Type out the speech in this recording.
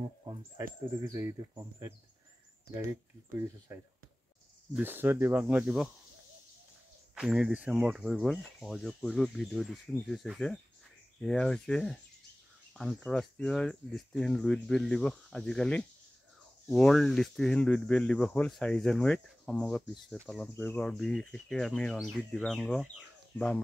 Front চাইডটো দেখিছে, এইটো ফ্ৰণ্ট চাইড গাড়ী কি কৰিছে চাই। বিশ্ব দিব্যাংগ দিৱস 3 ডিচেম্বৰত হৈ গ'ল, সহযোগ কৰিলোঁ, ভিডিঅ' দিছোঁ, নিশ্চয় চাইছে। এয়া হৈছে আন্তঃৰাষ্ট্ৰীয় দৃষ্টিহীন লুইত বেল্ট দিৱস। আজিকালি ৱৰ্ল্ড দৃষ্টিহীন লুইত বেল্ট দিৱস হ'ল 4 জানুৱাৰীত, সমগ্ৰ বিশ্বই পালন কৰিব। আৰু বিশেষকৈ আমি ৰঞ্জিত দিব্যাংগ বা।